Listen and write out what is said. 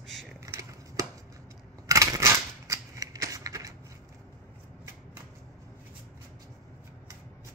Shit.